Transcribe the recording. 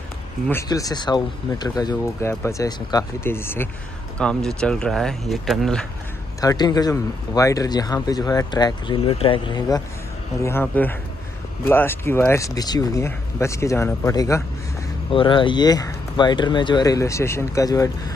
मुश्किल से 100 मीटर का जो वो गैप बचा है, इसमें काफ़ी तेज़ी से काम जो चल रहा है। ये टनल 13 का जो वाइडर यहाँ पे जो है track, railway track रहेगा और यहाँ पे ब्लास्ट की वायर्स बिछी हुई हैं, बच के जाना पड़ेगा। और ये वाइडर में जो है रेलवे स्टेशन का जो है।